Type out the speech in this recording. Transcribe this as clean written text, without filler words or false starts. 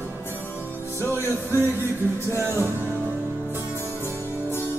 So you think you can tell?